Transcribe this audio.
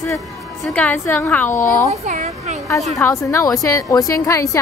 是质感还是很好哦。我想要看一下。它是陶瓷，那我先看一下。